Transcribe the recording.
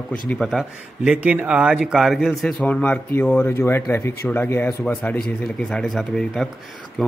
कुछ नहीं पता। लेकिन आज कारगिल से सोनमार्ग की ओर जो है ट्रैफिक छोड़ा गया है सुबह 6:30 से लेकर 7:30 बजे तक। क्यों?